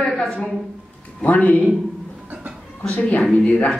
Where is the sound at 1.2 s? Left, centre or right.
Left.